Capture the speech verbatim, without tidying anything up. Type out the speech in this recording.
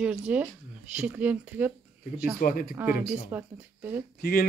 Жерде шетлерін тігіп, Тігіп, бесплатно тігіп береміз. Бесплатно тігіп береді. Келген.